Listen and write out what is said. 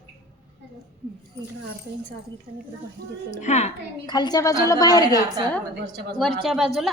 इकडं अर्धा इंच आत घेतलं आणि इकडे बाहेर घेतलं. हां, खालच्या बाजूला बाहेर घ्यायचं, वरच्या बाजूला.